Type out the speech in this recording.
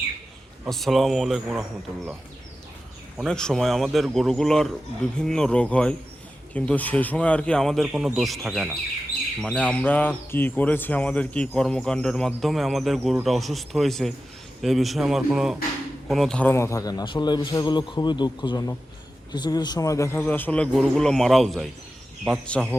আসসালামু আলাইকুম রহমতুল্লাহ। অনেক সময় আমাদের গরুগুলোর বিভিন্ন রোগ হয়, কিন্তু সেই সময় আর কি আমাদের কোনো দোষ থাকে না। মানে আমরা কি করেছি, আমাদের কি কর্মকাণ্ডের মাধ্যমে আমাদের গরুটা অসুস্থ হয়েছে, এই বিষয়ে আমার কোনো কোনো ধারণা থাকে না। আসলে এই বিষয়গুলো খুবই দুঃখজনক। কিছু কিছু সময় দেখা যায় আসলে গরুগুলো মারাও যায়, বাচ্চা হোক।